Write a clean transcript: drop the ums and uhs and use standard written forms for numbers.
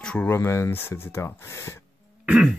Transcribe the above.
True Romance, etc.